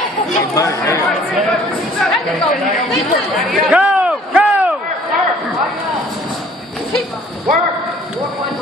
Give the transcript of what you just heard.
Go! Go! Work!